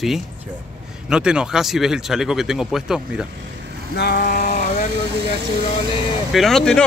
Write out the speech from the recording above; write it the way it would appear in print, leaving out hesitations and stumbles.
¿Sí? Sí. ¿No te enojas si ves el chaleco que tengo puesto? Mira. No, a ver, no digas. Pero no te enojes.